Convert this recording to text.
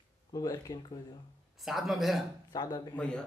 Maba arkin koodi. Saacad ma bixina? Saacaddaa bixin. Maya.